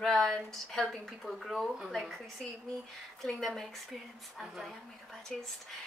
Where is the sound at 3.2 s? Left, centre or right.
Centre.